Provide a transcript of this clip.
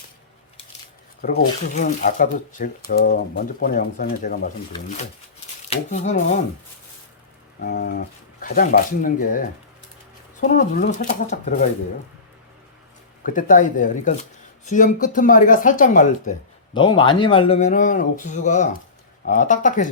그리고 옥수수는 아까도 먼저 번의 영상에 제가 말씀드렸는데, 옥수수는 가장 맛있는 게 손으로 누르면 살짝 살짝 들어가야 돼요. 그때 따야 돼요. 그러니까 수염 끄트머리가 살짝 마를 때, 너무 많이 마르면은 옥수수가 딱딱해집니다.